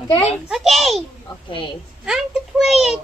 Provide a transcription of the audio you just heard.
Okay? Okay. Okay. I'm to play.